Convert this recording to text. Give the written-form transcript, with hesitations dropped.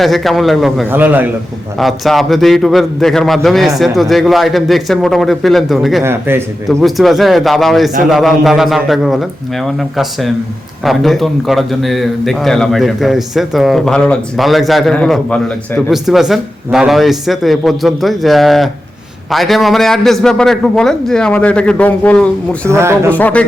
এসে কেমন লাগলো আপনাকে? ভালো লাগলো, খুব ভালো। আচ্ছা, আপনি তো ইউটিউবের দেখার মাধ্যমে এসেছেন, তো যেগুলো আইটেম দেখছেন মোটামুটি পেলেন তো নাকি? হ্যাঁ, পেয়েছি। তো বুঝতে পারছেন, এই দাদাও এসেছে, দাদার নামটা একবার বলেন। আমার নাম কাসেম। আমি নতুন করার জন্য দেখতে এলাম আইটেমটা। দেখতে এসেছে, তো খুব ভালো লাগছে। ভালো লাগছে আইটেমগুলো? হ্যাঁ, খুব ভালো লাগছে item। তো বুঝতে পারছেন, দাদাও এসেছে। তো এ পর্যন্তই। যে আইটেম আমার অ্যাড্রেস ব্যাপারে একটু বলেন, যে আমাদের এটা কি ডোমকল, মুর্শিদাবাদ ডোমকল সঠিক?